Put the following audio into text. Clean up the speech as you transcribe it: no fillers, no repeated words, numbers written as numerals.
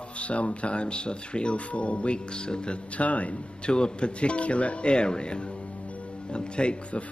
Sometimes for 3 or 4 weeks at a time to a particular area and take the